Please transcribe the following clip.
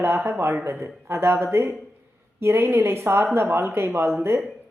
வாழ்வது, அதாவது இறைநிலை சார்ந்த வாழ்க்கை வாழ்ந்து.